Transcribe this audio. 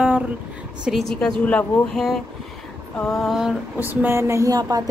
और श्री जी का झूला वो है और उसमें नहीं आ पाते।